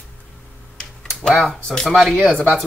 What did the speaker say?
Wow. So somebody is about to